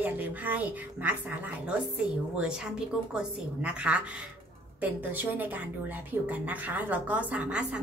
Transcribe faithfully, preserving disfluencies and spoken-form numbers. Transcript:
อย่าลืมให้มาร์คสาหร่ายลดสิวเวอร์ชั่นพี่กุ้งกดสิวนะคะ เป็นตัวช่วยในการดูแลผิวกันนะคะ แล้วก็สามารถสั่ง